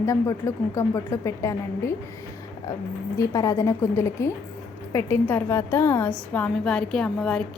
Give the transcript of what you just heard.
గంధం బొట్లు, కుంకుమ బొట్లు పెట్టానండి దీపారాధన కుందులకి. పెట్టిన తర్వాత స్వామివారికి, అమ్మవారికి.